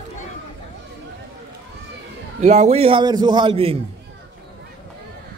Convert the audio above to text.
La Ouija versus Alvin.